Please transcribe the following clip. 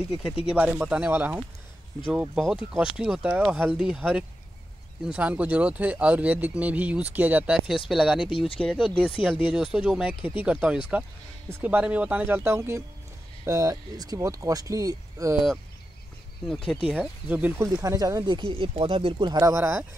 की खेती के बारे में बताने वाला हूँ, जो बहुत ही कॉस्टली होता है और हल्दी हर एक इंसान को ज़रूरत है। आयुर्वेदिक में भी यूज़ किया जाता है, फेस पे लगाने पे यूज़ किया जाता है। और देसी हल्दी है दोस्तों, जो मैं खेती करता हूँ इसके बारे में बताने चलता हूँ कि इसकी बहुत कॉस्टली खेती है, जो बिल्कुल दिखाने चाहते हैं। देखिए ये पौधा बिल्कुल हरा भरा है।